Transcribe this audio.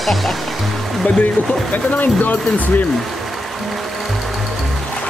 Baduy ko. Ito naman yung dolphin swim.